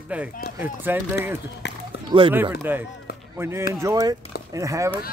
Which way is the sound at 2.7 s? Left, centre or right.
Centre.